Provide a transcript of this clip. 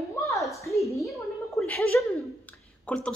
هما تقليديين، وإنما كل حاجة كل.